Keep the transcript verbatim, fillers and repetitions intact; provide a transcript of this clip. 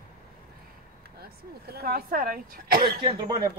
Lasă-mă, la Ca seara aici. Corect centru, bă, nebun.